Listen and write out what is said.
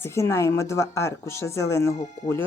Згинаємо два аркуша зеленого кольору.